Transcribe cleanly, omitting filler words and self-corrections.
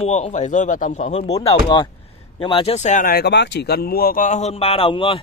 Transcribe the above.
Mua cũng phải rơi vào tầm khoảng hơn 4 đồng rồi. Nhưng mà chiếc xe này các bác chỉ cần mua có hơn 3 đồng thôi.